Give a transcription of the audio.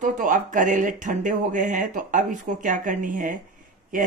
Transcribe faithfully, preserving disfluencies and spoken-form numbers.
तो, तो अब करेले ठंडे हो गए हैं, तो अब इसको क्या करनी है कि।